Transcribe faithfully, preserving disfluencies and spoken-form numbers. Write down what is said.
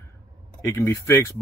It can be fixed.